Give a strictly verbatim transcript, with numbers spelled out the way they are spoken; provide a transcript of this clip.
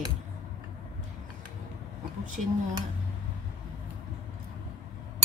กับลูกชิ้นเนื้อ